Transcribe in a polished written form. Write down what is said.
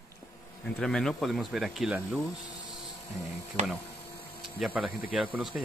Entre el menú podemos ver aquí la luz, que bueno, ya para la gente que ya la conozca.